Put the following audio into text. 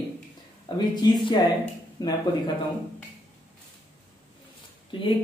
अब ये चीज़ क्या है मैं आपको दिखाता हूँ। तो ये